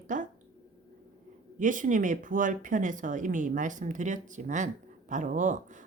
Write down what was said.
예수님의 부활편에서 이미 말씀드렸지만 바로